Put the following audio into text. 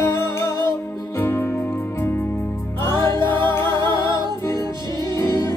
I love you, Jesus.